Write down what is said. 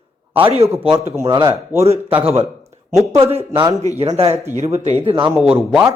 ஆடியோக்கு போறதுக்கு முன்னால ஒரு தகவல். 30/4/2025 நாம ஒரு